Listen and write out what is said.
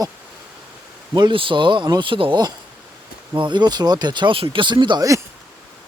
멀리서 안 오셔도 뭐 이것으로 대체할 수 있겠습니다.